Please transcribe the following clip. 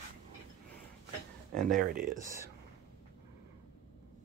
And there it is.